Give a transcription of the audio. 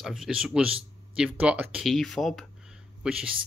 Was you've got a key fob, which is